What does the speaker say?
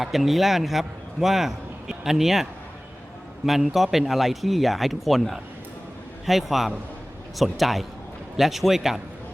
อย่างนี้แล้วกันครับว่าอันเนี้ย มันก็เป็นอะไรที่อยากให้ทุกคน ให้ความ สนใจและช่วยกัน